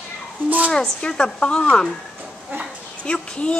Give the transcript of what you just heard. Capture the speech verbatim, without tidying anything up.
Morris, you're the bomb. You can.